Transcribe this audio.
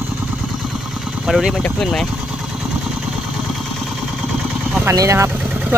มาดูดิมันจะขึ้นไหม เอาคันนี้นะครับ